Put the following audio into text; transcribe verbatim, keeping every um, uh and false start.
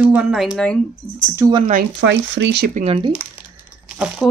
Two one nine nine two one nine five free shipping అండి. Of.